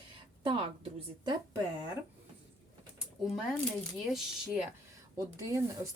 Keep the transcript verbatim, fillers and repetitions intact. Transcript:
Так, друзі, тепер у мене є ще один ось.